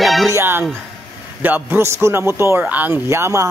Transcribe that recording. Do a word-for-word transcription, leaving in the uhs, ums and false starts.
Naguriang the Brusco na motor, ang Yamaha.